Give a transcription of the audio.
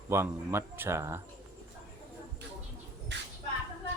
วังมัจฉา